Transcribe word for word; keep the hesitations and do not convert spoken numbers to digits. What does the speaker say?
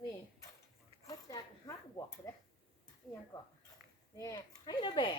นี่มาจากฮักบวกเลยอีหยังเกาะเนี่ยให้ระแบ.